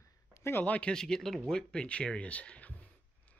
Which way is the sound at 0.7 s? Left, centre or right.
Centre.